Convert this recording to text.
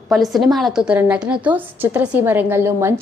పలు సినిమాలతో తన నటనతో చిత్రసీమ రంగంలో మంచి